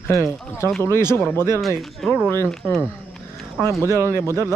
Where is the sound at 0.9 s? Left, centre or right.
Left.